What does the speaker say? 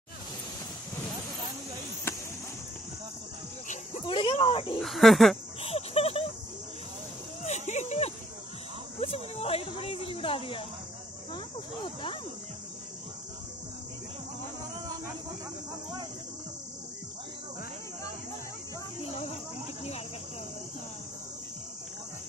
उड़ गया बाबा, ठीक। कुछ भी नहीं हुआ, ये तो बड़े इजीली उड़ा दिया। हाँ, कुछ नहीं होता। कितनी बार करते हैं।